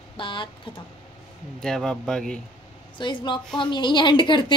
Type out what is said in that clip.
बात खत्म। जय बाबा की। सो इस ब्लॉग को हम यहीं एंड करते हैं।